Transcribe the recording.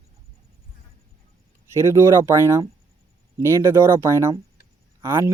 சிறுதூர பயணம், நீண்ட தூர பயணம், ஆன்மீக.